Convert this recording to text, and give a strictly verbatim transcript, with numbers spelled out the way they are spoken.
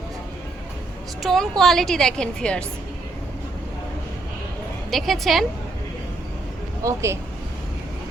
Stone quality দেখেন viewers, দেখেছেন? ওকে।